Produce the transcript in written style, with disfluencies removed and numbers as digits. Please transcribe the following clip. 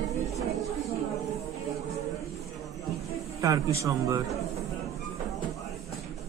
Turkey sambar.